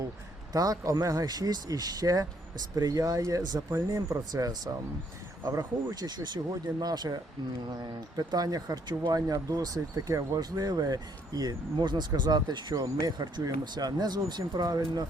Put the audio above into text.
Так, омега-6 іще сприяє запальним процесам. А враховуючи, що сьогодні наше питання харчування досить таке важливе, і можна сказати, що ми харчуємося не зовсім правильно.